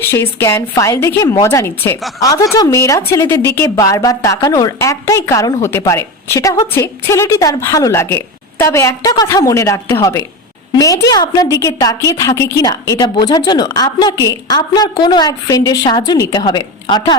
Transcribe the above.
সেই scan file দেখে মজা নিচ্ছে। অথচ মেয়েরা ছেলেদের দিকে বারবার তাকানোর একটাই কারণ হতে পারে, সেটা হচ্ছে ছেলেটি তার ভালো লাগে। তবে একটা কথা মনে রাখতে হবে, মেয়েটি আপনার দিকে তাকিয়ে থাকে কিনা এটা বোঝার জন্য আপনাকে আপনার কোনো এক ফ্রেন্ডের সাহায্য নিতে হবে। অর্থাৎ।